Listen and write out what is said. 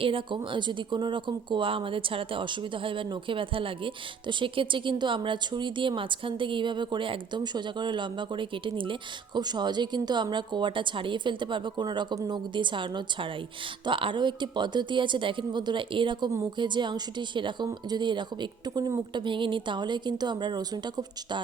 এরকম যদি কোনো রকম কোয়া আমাদের ছাড়াতে অসুবিধা হয় বা নখে ব্যথা লাগে, তো সেক্ষেত্রে কিন্তু আমরা ছুরি দিয়ে মাঝখান থেকে এইভাবে করে একদম সোজা করে লম্বা করে কেটে নিলে খুব সহজেই কিন্তু আমরা কোয়াটা ছাড়িয়ে ফেলতে পারবো কোনো রকম নখ দিয়ে ছাড়ানো ছাড়াই। তো আরও একটি পদ্ধতি আছে, দেখেন বন্ধুরা, এরকম মুখে যে অংশটি সেরকম যদি এরকম একটুখানি মুখটা ভেঙে নিই তাহলে কিন্তু আমরা রসুনটা খুব